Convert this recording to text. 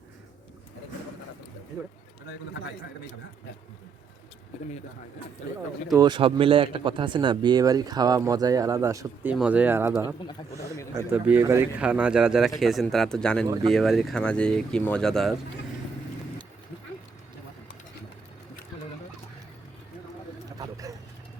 তো সব মিলে একটা কথা আছে না, বিয়ে বাড়ির খাওয়া মজাই আলাদা, সত্যিই মজাই আলাদা। তো বিয়ে বাড়ির খানা যারা যারা খেয়েছেন তারা তো জানেন বিয়ে বাড়ির খানা যে কি মজাদার।